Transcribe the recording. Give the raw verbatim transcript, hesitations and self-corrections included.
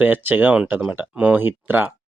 స్వేచ్ఛగా ఉంటుందన్నమాట. మోహిత్రా.